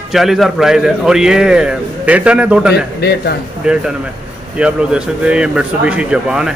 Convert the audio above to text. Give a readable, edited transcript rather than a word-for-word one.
40,000 price है। और ये 1.5 टन है, 2 टन है? 1.5 टन। 1.5 टन में ये आप लोग देख सकते हैं, ये मित्सुबिशी जापान है।